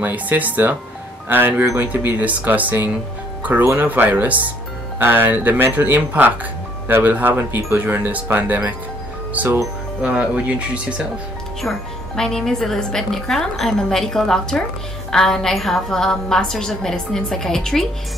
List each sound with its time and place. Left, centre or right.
0.0 s speech: right
1.3 s speech: right
1.8 s speech: right
3.7 s speech: right
12.2 s a woman's voice: centre